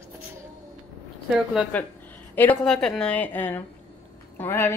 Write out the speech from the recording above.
It's 8 o'clock at night, and we're having.